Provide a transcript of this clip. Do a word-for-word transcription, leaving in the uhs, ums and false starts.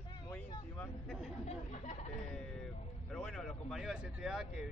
Muy íntima. Eh, pero bueno, los compañeros de C T A que